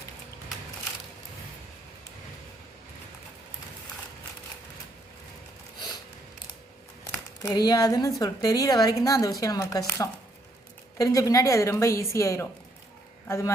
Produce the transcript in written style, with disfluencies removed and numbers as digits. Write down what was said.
தெரியாதுன்னு தெரிகிற வரைக்கும் தான் அந்த விஷயம் நமக்கு கஷ்டம். தெரிஞ்ச பின்னாடி அது ரொம்ப ஈஸியாயிரும். அது.